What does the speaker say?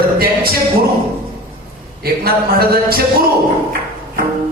त्यांचे गुरु, एकनाथ महाराजांचे गुरु.